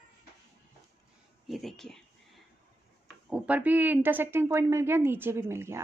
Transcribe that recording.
ये देखिए ऊपर भी इंटरसेक्टिंग पॉइंट मिल गया, नीचे भी मिल गया।